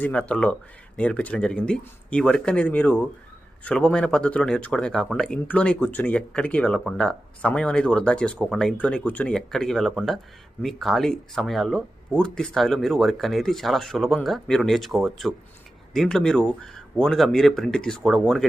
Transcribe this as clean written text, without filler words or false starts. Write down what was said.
మెథడ్లో నేర్పించడం జరిగింది. ఈ వర్క్ అనేది మీరు సులభమైన పద్ధతిలో నేర్చుకోవడమే కాకుండా ఇంట్లోనే కూర్చుని ఎక్కడికి వెళ్లకుండా, సమయం అనేది వృధా చేసుకోకుండా ఇంట్లోనే కూర్చుని ఎక్కడికి వెళ్లకుండా మీ ఖాళీ సమయాల్లో పూర్తి స్థాయిలో మీరు వర్క్ అనేది చాలా సులభంగా మీరు నేర్చుకోవచ్చు. దీంట్లో మీరు ఓన్గా మీరే ప్రింట్ తీసుకోవడం, ఓన్గా.